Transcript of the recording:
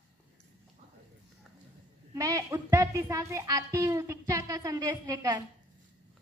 मैं उत्तर दिशा से आती हूँ शिक्षा का संदेश लेकर।